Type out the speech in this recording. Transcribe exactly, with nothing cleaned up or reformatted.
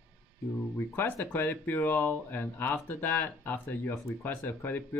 You request the credit bureau, and after that, after you have requested a credit bureau,